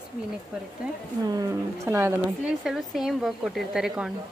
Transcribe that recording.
V-neck ಬರುತ್ತೆ. ಚೆನ್ನಾಗಿದೆ ma'am. Sleeves ಎಲ್ಲ ಸೇಮ್ ವರ್ಕ್ ಕೊಟ್ಟಿರ್ತಾರೆ.